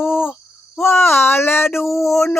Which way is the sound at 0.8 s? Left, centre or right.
Left.